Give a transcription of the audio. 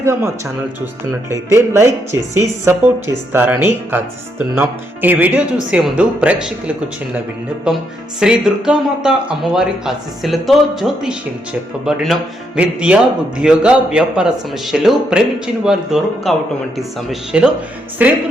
మా ఛానల్ చూస్తున్నట్లయితే లైక్ చేసి సపోర్ట్ చేస్తారని ఆశిస్తున్నాం. ఈ వీడియో చూసే ముందు ప్రేక్షకులకు చిన్న విన్నపం. శ్రీ దుర్గామాత అమ్మవారి ఆశీస్సులతో జ్యోతిష్యం చెప్పబడిన విద్య, ఉద్యోగ, వ్యాపార సమస్యలు, ప్రేమించిన వారు దూరం కావటం వంటి సమస్యలు, స్త్రీ.